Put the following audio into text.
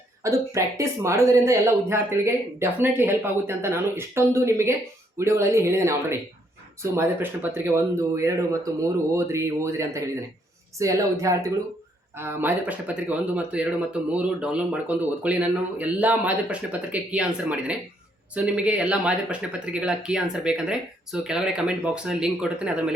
ಅದು ಪ್ರಾಕ್ಟೀಸ್ ಮಾಡೋದ್ರಿಂದ ಎಲ್ಲ ವಿದ್ಯಾರ್ಥಿಗಳಿಗೆ ಡೆಫಿನೆಟ್ಲಿ ಹೆಲ್ಪ್ ಆಗುತ್ತೆ ಅಂತ ನಾನು ಇಷ್ಟೊಂದು ನಿಮಗೆ ವಿಡಿಯೋಗಳಲ್ಲಿ ಹೇಳಿದ್ದೇನೆ ಆಲ್ರೆಡಿ. ಸೊ ಮಾದರಿ ಪ್ರಶ್ನೆ ಪತ್ರಿಕೆ 1, 2 ಮತ್ತು 3 ಓದ್ರಿ ಓದ್ರಿ ಅಂತ ಹೇಳಿದ್ದೇನೆ. ಸೊ ಎಲ್ಲ ವಿದ್ಯಾರ್ಥಿಗಳು ಮಾದರಿ ಪ್ರಶ್ನೆ ಪತ್ರಿಕೆ 1 ಮತ್ತು 2 ಮತ್ತು 3 ಡೌನ್ಲೋಡ್ ಮಾಡ್ಕೊಂಡು ಓದ್ಕೊಳ್ಳಿ. ನಾನು ಎಲ್ಲ ಮಾದರಿ ಪ್ರಶ್ನೆ ಪತ್ರಿಕೆ ಕೀ ಆನ್ಸರ್ ಮಾಡಿದ್ದೇನೆ. ಸೊ ನಿಮಗೆ ಎಲ್ಲ ಮಾದರಿ ಪ್ರಶ್ನೆ ಪತ್ರಿಕೆಗಳ ಕೀ ಆನ್ಸರ್ ಬೇಕಂದರೆ, ಸೊ ಕೆಳಗಡೆ ಕಮೆಂಟ್ ಬಾಕ್ಸ್ನಲ್ಲಿ ಲಿಂಕ್ ಕೊಡುತ್ತೇನೆ, ಅದರ ಮೇಲೆ.